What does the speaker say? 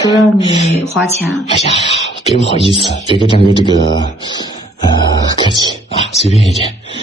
都让你花钱。哎呀，别不好意思，别跟张哥这个客气啊，随便一点。